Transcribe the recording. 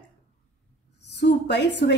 சூப்பை சுவை.